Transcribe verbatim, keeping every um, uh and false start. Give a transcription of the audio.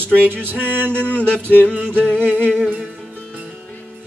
Stranger's hand and left him there.